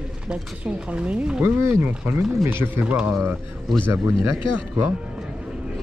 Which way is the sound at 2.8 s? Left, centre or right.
Right.